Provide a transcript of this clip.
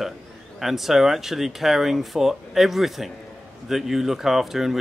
And so actually caring for everything that you look after and